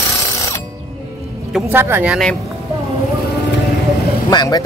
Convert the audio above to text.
Trúng sách rồi nha anh em. Màn bê.